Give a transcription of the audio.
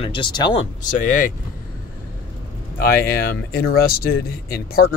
And just tell them, say, hey, I am interested in partnering.